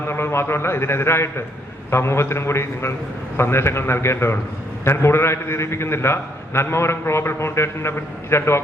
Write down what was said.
എന്നുള്ളത് മാത്രമല്ല, ഇതിനെതിരായിട്ട് സമൂഹത്തിനും കൂടി നിങ്ങൾ സന്ദേശങ്ങൾ നൽകേണ്ടതുണ്ട്. ഞാൻ കൂടുതലായിട്ട് ദീർഘിപ്പിക്കുന്നില്ല. നന്മമരം ഗ്ലോബൽ ഫൗണ്ടേഷനെ പറ്റി രണ്ട് വാക്ക്.